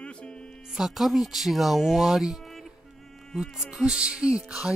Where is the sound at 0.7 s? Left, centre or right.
Centre.